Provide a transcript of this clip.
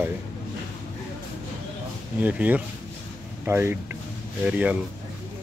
ये फिर Tide, aerial.